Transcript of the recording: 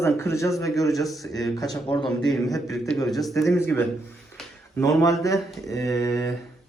Kıracağız ve göreceğiz. Kaçak orada mı değil mi hep birlikte göreceğiz. Dediğimiz gibi normalde